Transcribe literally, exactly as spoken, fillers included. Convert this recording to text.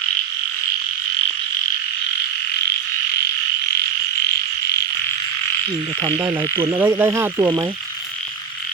อืมจะทำได้หลายตัวนะได้ได้ห้าตัวไหม